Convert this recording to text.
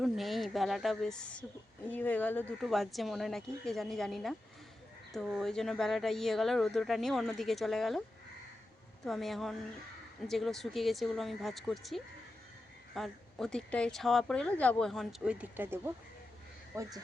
নেই, বেলাটা বেশ ইয়ে হয়ে গেল, 2টো বাজছে মনে হয় নাকি, কে জানি, জানি না। তো ওই জন্য বেলাটা ইয়ে গেল, রোদ্রটা নিয়ে অন্যদিকে চলে গেল। তো আমি এখন যেগুলো শুকিয়ে গেছে ওগুলো আমি ভাঁজ করছি, আর ওদিকটায় ছাওয়া পড়ে গেলো, যাবো এখন ওই দিকটায় দেবো। ওই যে।